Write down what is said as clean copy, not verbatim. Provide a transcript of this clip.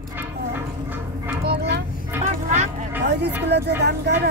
পাগলা। ওই স্কুলে যে গান গায় না।